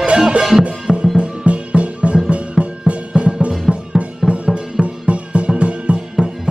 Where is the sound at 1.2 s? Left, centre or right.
Right.